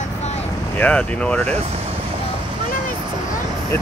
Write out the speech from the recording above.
Yeah, do you know what it is? One of his tulips.